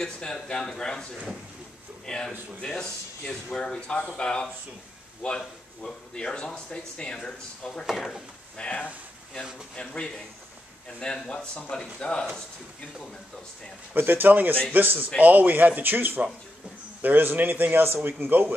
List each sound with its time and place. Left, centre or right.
0.0 s speech: centre
7.9 s speech: centre
8.5 s speech: left
11.2 s speech: centre
13.9 s a man's voice: right